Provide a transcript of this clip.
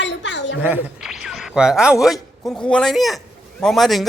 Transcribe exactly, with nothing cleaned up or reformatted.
หรือเปล่ายังไม่รู้ กว่าอ้าวเฮ้ย คุณครูอะไรเนี่ย พอมาถึง